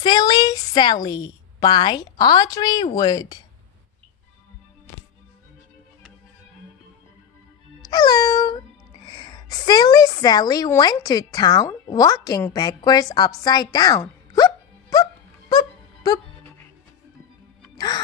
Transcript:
Silly Sally by Audrey Wood. Hello. Silly Sally went to town, walking backwards upside down. Whoop, boop, boop, boop.